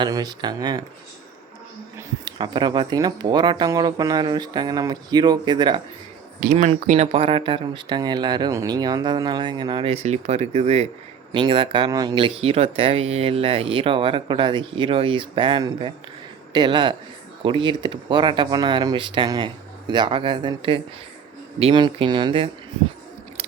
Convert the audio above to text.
ஆரம்பிச்சிட்டாங்க. அப்புறம் பார்த்தீங்கன்னா போராட்டம் கூட பண்ண ஆரம்பிச்சிட்டாங்க. நம்ம ஹீரோவுக்கு எதிராக டீமன் குயினை பாராட்ட ஆரம்பிச்சிட்டாங்க எல்லோரும். நீங்கள் வந்ததுனால எங்கள் நாடே செழிப்பாக இருக்குது, நீங்கள் தான் காரணம், எங்களுக்கு ஹீரோ தேவையே இல்லை, ஹீரோ வரக்கூடாது, hero is pan பேன்ட்டு எல்லாம் கொடி எடுத்துகிட்டு போராட்டம் பண்ண ஆரம்பிச்சிட்டாங்க. இது ஆகாதுன்ட்டு டீமன் குயின் வந்து.